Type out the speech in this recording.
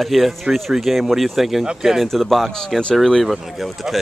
Here, 3-3 game. What are you thinking getting into the box against a reliever? I'm going to go with the pitch.